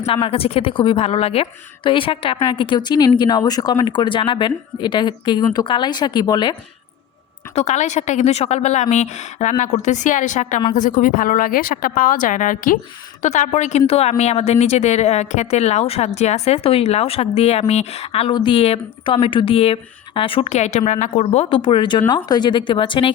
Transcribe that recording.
আমার কাছে খেতে খুবই ভালো লাগে। তো এই শাকটা আপনারা কি কেউ চিনেন কিনা অবশ্যই কমেন্ট করে জানাবেন। এটাকে কিন্তু কালাই শাকই বলে। তো কালাই শাকটা কিন্তু সকালবেলা আমি রান্না করতেছি, আর এই শাকটা আমার কাছে খুবই ভালো লাগে, শাকটা পাওয়া যায় না আর কি। তো তারপরে কিন্তু আমি আমাদের নিজেদের ক্ষেতের লাউ শাক যে আছে, তো ওই লাউ শাক দিয়ে আমি আলু দিয়ে টমেটো দিয়ে শুটকি আইটেম রান্না করব দুপুরের জন্য। তো এই যে দেখতে পাচ্ছেন।